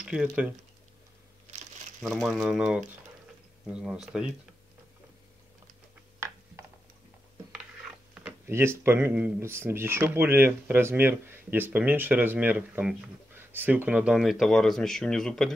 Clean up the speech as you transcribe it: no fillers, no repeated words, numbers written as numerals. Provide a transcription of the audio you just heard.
Этой. Нормально она вот, не знаю, стоит. Есть еще более размер, есть поменьше размер. Там ссылку на данный товар размещу внизу под